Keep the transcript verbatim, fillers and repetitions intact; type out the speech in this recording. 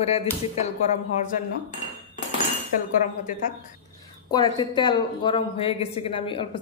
করে দিচ্ছি তেল গরম হওয়ার জন্য। তেল গরম হতে থাক। কড়াইতে তেল গরম হয়ে গেছে কিনা আমি অল্প।